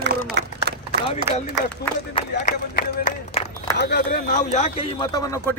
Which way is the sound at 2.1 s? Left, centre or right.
Left.